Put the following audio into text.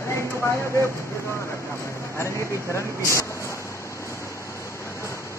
अरे नहीं पीछे।